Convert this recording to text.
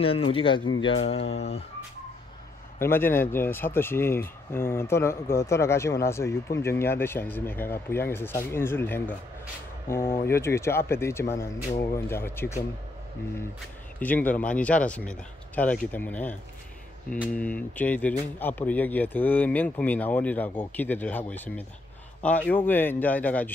우리가 이제 얼마 전에 이제 사토시 돌아가시고 나서 유품 정리하듯이 아니습니까? 부양에서 싹 인수를 한 거. 요쪽에 저 앞에도 있지만은 요거 이제 지금 이 정도로 많이 자랐습니다. 자랐기 때문에 저희들이 앞으로 여기에 더 명품이 나오리라고 기대를 하고 있습니다. 아, 요게 이제 이래가지고.